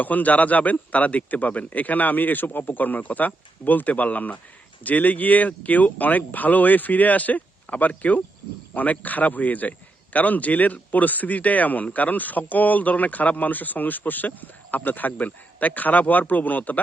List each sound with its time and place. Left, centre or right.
0.0 s a man's voice: left